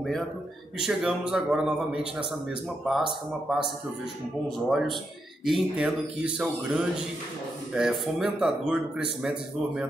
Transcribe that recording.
E chegamos agora novamente nessa mesma pasta, que é uma pasta que eu vejo com bons olhos e entendo que isso é o grande fomentador do crescimento e desenvolvimento.